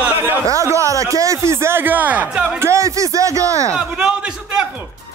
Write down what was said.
É agora, quem fizer ganha. Quem fizer ganha. Thiago, não, deixa o Teco.